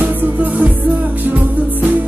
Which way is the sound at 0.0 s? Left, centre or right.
Right.